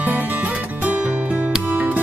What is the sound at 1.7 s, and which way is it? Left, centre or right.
Music, right.